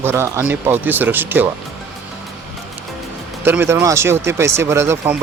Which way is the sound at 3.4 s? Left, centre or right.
Centre.